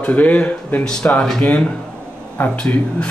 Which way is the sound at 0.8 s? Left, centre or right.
Centre.